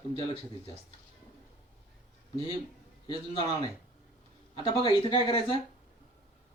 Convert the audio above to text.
तुमच्या लक्षात येईल जास्त, म्हणजे हे यातून जाणार नाही. आता बघा, इथं काय करायचं?